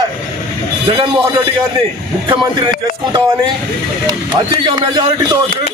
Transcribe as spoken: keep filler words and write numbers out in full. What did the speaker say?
జగన్మోహన్ రెడ్డి గారిని ముఖ్యమంత్రిని చేసుకుంటామని, అధిక మెజారిటీతో.